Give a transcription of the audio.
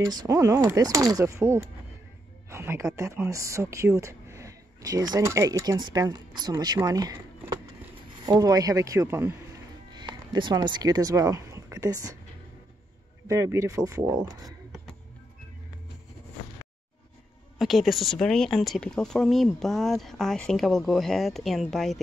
Oh no, this one is a full. Oh my god, that one is so cute. Jeez, I can spend so much money. Although I have a coupon. This one is cute as well. Look at this. Very beautiful fall. Okay, this is very untypical for me, but I think I will go ahead and buy